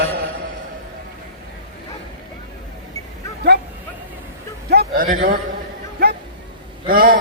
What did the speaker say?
Very good. Go.